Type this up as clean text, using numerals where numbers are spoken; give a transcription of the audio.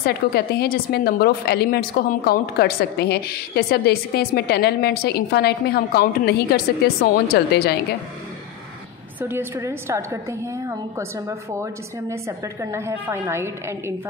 Set को कहते हैं जिसमें number of elements को हम काउंट कर सकते हैं। जैसे आप देख सकते हैं इसमें 10 एलिमेंट्स है, इनफाइनाइट में हम काउंट नहीं कर सकते, सो ऑन चलते जाएंगे। So dear student, start करते हैं हम क्वेश्चन नंबर 4, जिसमें हमने सेपरेट करना है फाइनाइट एंड।